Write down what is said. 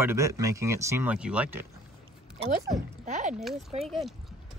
Quite a bit, making it seem like you liked it. It wasn't bad. It was pretty good.